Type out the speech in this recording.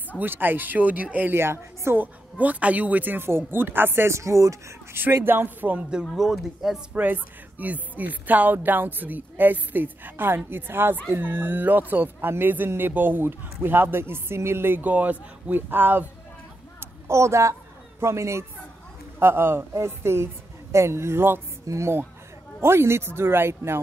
Which I showed you earlier. So what are you waiting for? Good access road straight down from the road. The express is tiled down to the estate, and it has a lot of amazing neighborhood. We have the Isimi Lagos, we have other prominent estates and lots more. All you need to do right now.